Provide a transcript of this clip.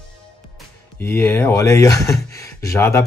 E olha aí, já dá.